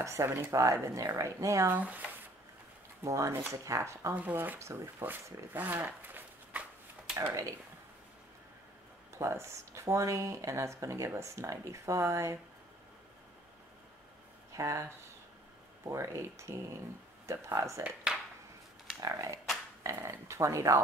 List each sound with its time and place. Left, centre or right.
0.0 s speech: right
0.5 s speech: right
1.7 s speech: right
3.0 s speech: right
4.1 s speech: right
4.6 s speech: right
5.0 s speech: right
7.2 s speech: right
9.2 s speech: right
14.6 s speech: right
15.9 s speech: right
17.8 s a sound: centre
18.9 s speech: right